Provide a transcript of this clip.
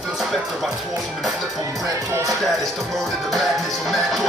Phil Spector, I toss 'em and flip 'em. Ragdoll status, the murder, the madness, a mad dog.